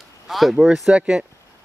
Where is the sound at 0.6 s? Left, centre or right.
Centre.